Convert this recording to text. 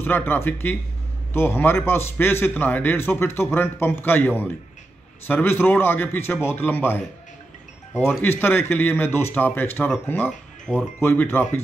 दूसरा ट्रैफिक की, तो हमारे पास स्पेस इतना है, 150 फीट तो फ्रंट पंप का ही है only, service road आगे पीछे बहुत लंबा है और इस तरह के लिए मैं 2 स्टाफ एक्स्ट्रा रखूँगा और कोई भी ट्रैफिक।